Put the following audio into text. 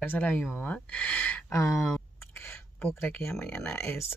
A mi mamá. Puedo creer que ya mañana es.